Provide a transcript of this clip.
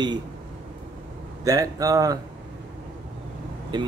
That, in